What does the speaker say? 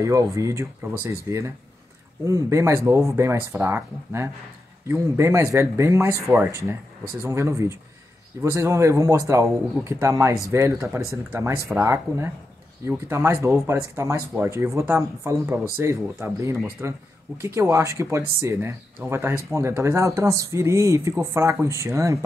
Aí ó, o vídeo para vocês verem, né? Um bem mais novo, bem mais fraco, né? E um bem mais velho, bem mais forte, né? Vocês vão ver no vídeo. E vocês vão ver, eu vou mostrar o que tá mais velho, tá parecendo que tá mais fraco, né? E o que tá mais novo parece que tá mais forte. Eu vou tá falando pra vocês, vou tá abrindo, mostrando o que que eu acho que pode ser, né? Então vai tá respondendo. Talvez, ah, eu transferi, ficou fraco o enxame.